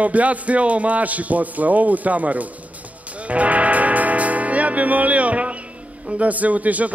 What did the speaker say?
Objasni ovo Maši posle, ovu Tamaru. Ja bih molio da se utiša.